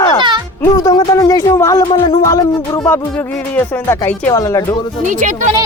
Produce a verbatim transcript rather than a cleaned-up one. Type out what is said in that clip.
నువ్వు దొంగతనం చేసినావు, వాళ్ళు మళ్ళీ నువ్వు వాళ్ళ రుబాబు చేస్తావు. ఇందాక ఇచ్చే వాళ్ళ లడ్డు. నీ చేత్తోనే.